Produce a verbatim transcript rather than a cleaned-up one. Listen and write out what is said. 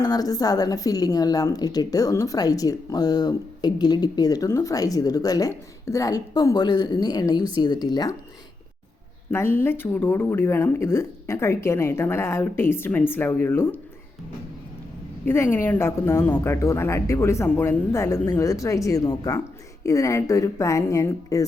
നിറച്ച് സാധാരണ ഫില്ലിംഗ് എല്ലാം ഇട്ടിട്ട് ഒന്ന് ഫ്രൈ ചെയ്ത് എഗ്ഗിൽ ഡിപ്പ് ചെയ്തിട്ടൊന്ന് ഫ്രൈ ചെയ്തെടുക്കും അല്ലേ. ഇതിലല്പം പോലെ ഇതിന് എണ്ണ യൂസ് ചെയ്തിട്ടില്ല. നല്ല ചൂടോടുകൂടി വേണം ഇത് ഞാൻ കഴിക്കാനായിട്ട്, എന്നാലേ ആ ഒരു ടേസ്റ്റ് മനസ്സിലാവുകയുള്ളൂ. ഇതെങ്ങനെയാണ് ഉണ്ടാക്കുന്നതെന്ന് നോക്കാം കേട്ടോ. നല്ല അടിപൊളി സംഭവം, എന്തായാലും നിങ്ങളിത് ട്രൈ ചെയ്ത് നോക്കാം. ഇതിനായിട്ടൊരു പാൻ ഞാൻ